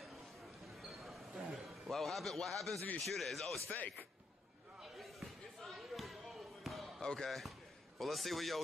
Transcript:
Well, what happens if you shoot it? Oh, it's fake. Okay. Well, let's see what your